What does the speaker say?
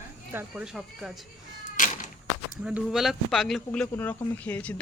তারপরে সব কাজ। মানে দুপুরবেলা পাগলে পুগলে কোনো রকমে খেয়েছি।